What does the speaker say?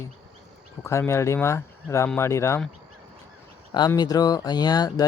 ખુખાર મેલડીમાં રામ માડી રામ. આમ મિત્રો, અહીંયા.